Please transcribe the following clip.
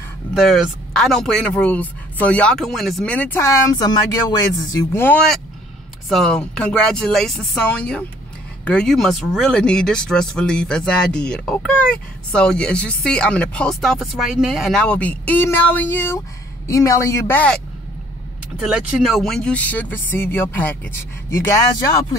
I don't put any rules, so y'all can win as many times on my giveaways as you want. So congratulations, Sonia. Girl, you must really need this stress relief as I did, okay? So as you see, I'm in the post office right now, and I will be emailing you back to let you know when you should receive your package. You guys, y'all please.